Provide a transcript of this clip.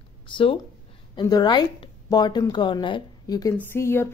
So in the right bottom corner, you can see your